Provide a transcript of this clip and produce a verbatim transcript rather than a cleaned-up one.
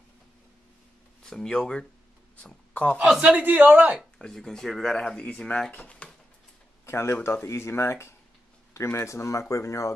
Some yogurt, some coffee. Oh, Sunny D, all right. As you can see, we gotta have the Easy Mac. Can't live without the Easy Mac. Three minutes in the microwave and you're all